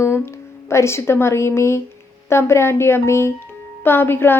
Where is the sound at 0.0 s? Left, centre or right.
Left.